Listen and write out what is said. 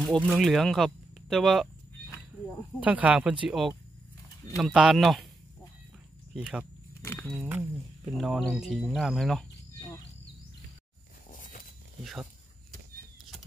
อมเหลืองๆ ครับ แต่ว่า เหลือง ทางข้างเพิ่นสิออกน้ำตาลเนาะ พี่ครับ เป็นหน่อหนึ่งที่งามแฮงเนาะ จ้ะ นี่ครับ